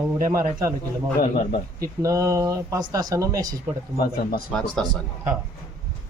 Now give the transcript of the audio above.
उड्या मारायला चालू केलं बर बर बर तिथनं 5 तासानं मेसेज पडतो मोबाईल. 5 तासांनी. हा.